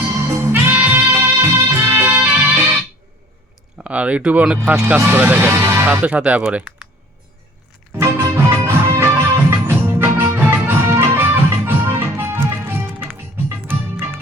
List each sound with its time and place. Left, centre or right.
0.1 s music: right
3.8 s speech: centre
6.1 s speech: centre
7.9 s music: right